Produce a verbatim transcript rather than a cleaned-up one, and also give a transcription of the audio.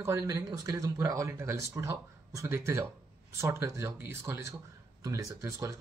College मिलेंगे उसके लिए तुम पूरा ऑल इंडिया का लिस्ट उठाओ, उसमें देखते जाओ, सॉर्ट करते जाओ कि इस कॉलेज को तुम ले सकते हो, इस कॉलेज।